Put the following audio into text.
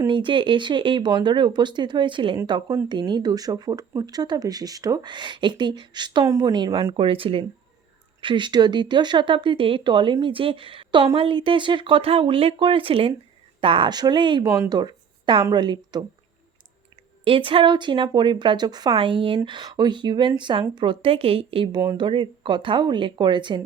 নিজে এসে এই বন্দরে উপস্থিত হয়েছিলেন, তখন তিনি 200 ফুট উচ্চতা বিশিষ্ট একটি স্তম্ভ নির্মাণ করেছিলেন। খ্রিস্টীয় দ্বিতীয় শতাব্দীতে টলেমি যে তমালিতেসের কথা উল্লেখ করেছিলেন, তা আসলে এই বন্দর তাম্রলিপ্ত। এছাড়াও চীনা পরিব্রাজক ফাইয়েন ও হিউয়েন সাং প্রত্যেকেই এই বন্দরের কথা উল্লেখ করেছেন।